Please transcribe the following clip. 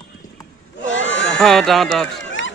Out, out, out.